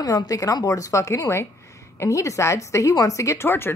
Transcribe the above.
I'm thinking I'm bored as fuck anyway. And he decides that he wants to get tortured.